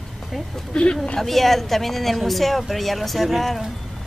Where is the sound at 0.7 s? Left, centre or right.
Left.